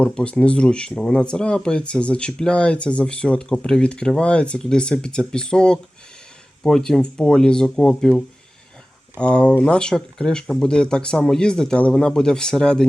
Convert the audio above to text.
Корпус незручно. Вона царапається, зачіпляється за все, тако привідкривається, туди сипеться пісок, потім в полі з окопів. А наша кришка буде так само їздити, але вона буде всередині.